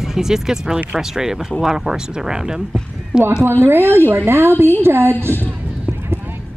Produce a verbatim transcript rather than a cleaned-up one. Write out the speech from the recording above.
He just gets really frustrated with a lot of horses around him. Walk along the rail, you are now being judged.